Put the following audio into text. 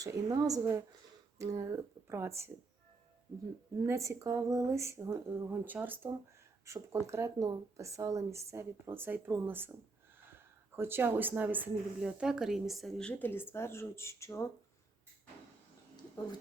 І назви праць не цікавились гончарством, щоб конкретно писали місцеві про цей промисел. Хоча ось навіть самі бібліотекарі і місцеві жителі стверджують, що в